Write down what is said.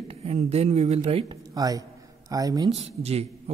And then we will write I. I means J.